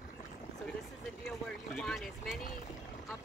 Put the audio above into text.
So this is a deal where you want as many up.